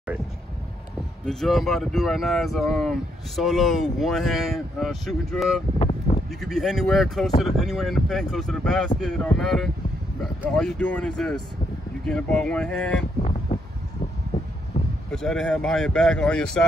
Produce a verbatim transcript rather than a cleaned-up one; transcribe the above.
The drill I'm about to do right now is a um, solo one-hand uh, shooting drill. You could be anywhere close to the, anywhere in the paint, close to the basket, it don't matter. But all you're doing is this. You get the ball one hand, put your other hand behind your back or on your side.